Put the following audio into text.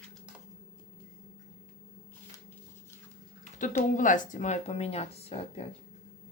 Кто-то у власти має помінятися опять.